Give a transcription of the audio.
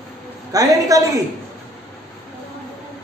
काहे नहीं निकालेगी?